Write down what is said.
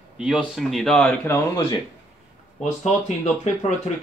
이었습니다. 이렇게 나오는 거지. Was taught in the preparatory.